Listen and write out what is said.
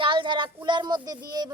চাল ঝাড়া কুলার মধ্যে দিয়ে।